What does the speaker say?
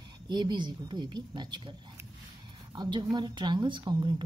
AB is equal to AB match कर रहा है। अब जब हमारे ट्रायंगल्स कॉन्ग्रुएंट।